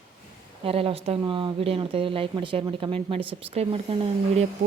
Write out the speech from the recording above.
ಯಾರೆಲ್ಲ ಹೊಸ್ದಾಗಿ video ನೋಡ್ತಾಯಿದ್ರೆ like ಮಾಡಿ, ಶೇರ್ ಮಾಡಿ, ಕಮೆಂಟ್ ಮಾಡಿ, ಸಬ್ಸ್ಕ್ರೈಬ್ ಮಾಡ್ಕೊಂಡು ನನ್ನ ವೀಡಿಯೋ.